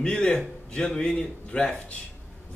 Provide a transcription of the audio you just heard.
Miller Genuine Draft.